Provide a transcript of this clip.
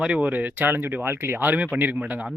மாதிரி ஒரு சேலஞ்சுடைய வாழ்க்கையில் யாருமே பண்ணியிருக்க மாட்டாங்க.